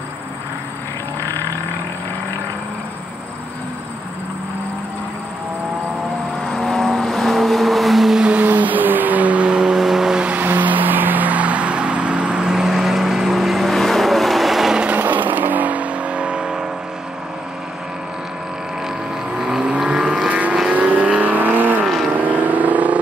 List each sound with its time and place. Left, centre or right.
6.5 s vehicle: centre
8.2 s a sound: right
8.5 s vehicle: right; by 9.8 s centre
9.8 s vehicle: centre
10.3 s vehicle: right; by 14.8 s centre
15.0 s vehicle: right
19.3 s vehicle: centre
20.2 s vehicle: right